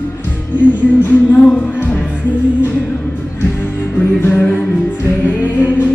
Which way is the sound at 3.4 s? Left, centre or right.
Left.